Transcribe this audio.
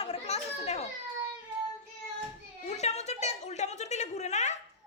করে প্লাস আছে দেখো। উল্টা মোচড় দিলে ঘুরে না।